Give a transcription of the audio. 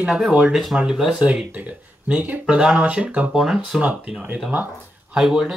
අපේ voltage මල්ටිප්ලයර් circuit එක. මේකේ ප්‍රධාන වශයෙන් කම්පෝනන්ට්ස් තුනක් තියෙනවා. ඒ තමයි high voltage.